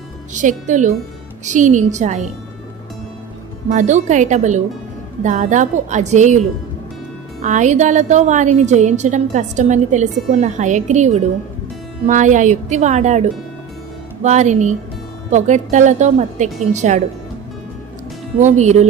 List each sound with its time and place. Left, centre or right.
0.3 s a woman's voice: right
3.7 s a woman's voice: right
7.4 s a woman's voice: right
18.3 s a woman's voice: right